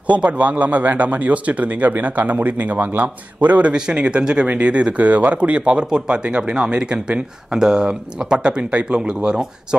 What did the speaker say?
ஹோம்பாட் வாங்கலாமா வேண்டாமான்னு யோசிச்சுட்டு இருந்தீங்க அப்படின்னா கண்ணை மூடிட்டு நீங்க வாங்கலாம். ஒரே ஒரு விஷயம் நீங்க தெரிஞ்சுக்க வேண்டியது, இதுக்கு வரக்கூடிய பவர் போர்ட் பார்த்தீங்க அப்படின்னா அமெரிக்கன் பின், அந்த பட்ட பின் டைப்ல உங்களுக்கு வரும். ஸோ